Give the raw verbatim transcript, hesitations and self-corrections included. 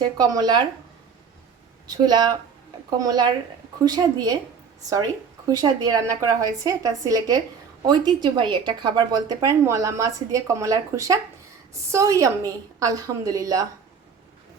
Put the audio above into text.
কমলার ছোলা, কমলার খোসা দিয়ে, সরি, খোসা দিয়ে রান্না করা হয়েছে। এটা সিলেটের ঐতিহ্যবাহী একটা খাবার বলতে পারেন, মলা মাছ দিয়ে কমলার খোসা। সো ইয়াম্মি, আলহামদুলিল্লাহ।